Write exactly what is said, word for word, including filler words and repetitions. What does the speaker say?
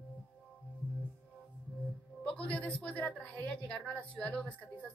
Pocos días después de la tragedia llegaron a la ciudad los rescatistas.